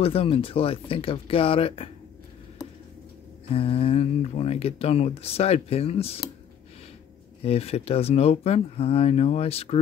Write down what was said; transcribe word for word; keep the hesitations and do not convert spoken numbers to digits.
With them until I think I've got it. And when I get done with the side pins, if it doesn't open, I know I screwed.